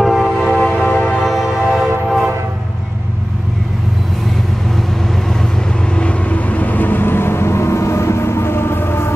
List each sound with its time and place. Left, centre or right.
0.0 s music: centre
0.7 s music: centre
1.2 s music: centre
5.9 s vehicle: centre; by 9.1 s left